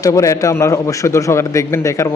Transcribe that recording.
তারপরে এটা আপনারা অবশ্যই ধৈর্য সহকারে দেখবেন, দেখার।